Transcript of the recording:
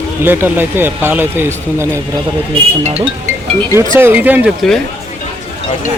లీటర్లు అయితే పాలు అయితే ఇస్తుందని బ్రదర్ అయితే చెప్తున్నాడు. ఇటు సైడ్ ఇదేం చెప్తివి?